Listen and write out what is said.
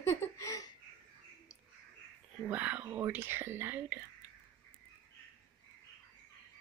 Wauw, hoor die geluiden.